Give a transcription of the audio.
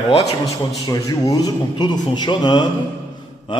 Em ótimas condições de uso, com tudo funcionando, né?